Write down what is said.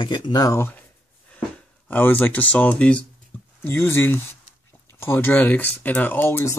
Now, I always like to solve these using quadratics, and I always